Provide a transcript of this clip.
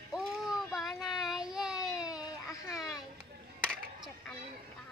អូបានហើយយេអស់ហើយចាប់អានេះ។